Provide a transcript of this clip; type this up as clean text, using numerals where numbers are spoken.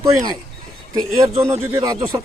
নাই। তো এর জন্য যদি রাজ্য সরকার।